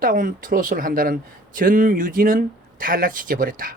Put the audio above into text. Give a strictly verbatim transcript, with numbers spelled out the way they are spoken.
다운 트롯을 한다는 전유진은 탈락시켜버렸다.